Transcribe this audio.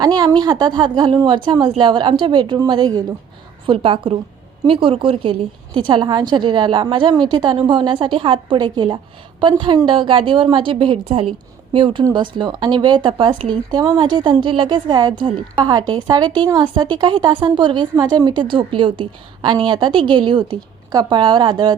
आणि आम्ही हातात हात घालून वरच्या मजल्यावर आमच्या बेडरूममध्ये गेलो. फुलपाखरू, मी कुरकुर केली. तिच्या लहान शरीराला माझ्या मिठीत अनुभवण्यासाठी हात पुढे केला, पण थंड गादीवर माझी भेट झाली. मी उठून बसलो आणि वेळ तपासली तेव्हा माझी तंद्री लगेच गायब झाली. पहाटे 3:30 वाजता ती काही तासांपूर्वीच माझ्या मिठीत झोपली होती आणि आता ती गेली होती. कपाळावर आदळत.